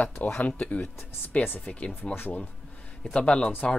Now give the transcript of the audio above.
Å hente ut spesifikk informasjon. I tabellene så har